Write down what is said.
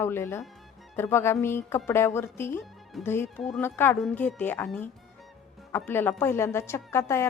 लावलेलं. तर बघा, मी कपड्यावरती दही पूर्ण काढून घेते आणि आपल्याला पहिल्यांदा चक्का तयार.